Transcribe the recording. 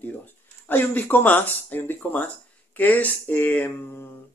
Hay un disco más, que es.